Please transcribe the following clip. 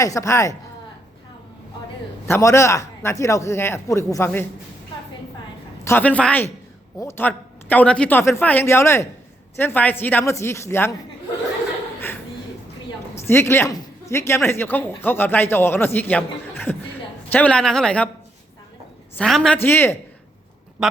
Supply ทำออเดอร์ ทำออเดอร์อ่ะหน้าที่เราคือไงอ่ะพูดให้ครูฟังดิ ทอดเฟรนช์ฟรายค่ะ ทอดเฟรนช์ฟรายโอ้ทอดเจ้าหน้าที่ทอดเฟรนช์ฟรายอย่างเดียวเลยเฟรนช์ฟรายสีดำหรือสีเหลือง สีเกรียม สีเกรียม สีเกรียมอะไรสีเขากับไรจะออกกันเนาะสีเกรียม สีเหลือง ใช้เวลานานเท่าไหร่ครับ 3 นาที 3 นาที